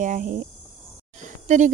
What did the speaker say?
आहे. तरी.